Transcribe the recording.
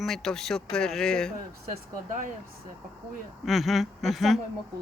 То все Все складає, все пакує. Так само і макулатуру.